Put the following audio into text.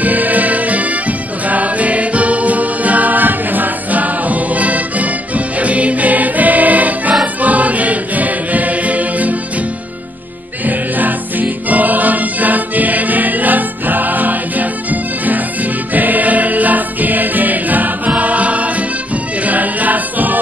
No cabe duda que amas a otro, y a mí me dejas con el deber. Perlas y conchas tienen las playas, conchas y perlas tiene la mar, quebran las.